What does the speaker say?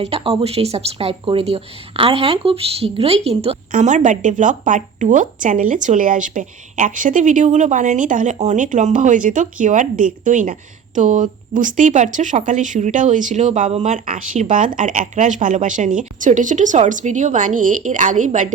চ্যানেলটা অবশ্যই সাবস্ক্রাইব করে দিও। আর হ্যাঁ, খুব শীঘ্রই কিন্তু আমার birthday vlog part 2ও চ্যানেলে চলে আসবে। একসাথে ভিডিওগুলো বানানি, তাহলে অনেক লম্বা হয়ে যেত, কেউ আর দেখতোই না। তো বুঝতেই পারছো, সকালে শুরুটা হয়েছিল বাবা মার আশীর্বাদ আর একরাশ ভালোবাসা নিয়ে। ছোট ছোট শর্টস ভিডিও বানিয়ে এর আগেই বার্থডে।